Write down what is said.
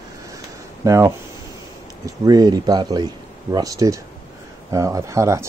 Now, it's really badly rusted. I've had at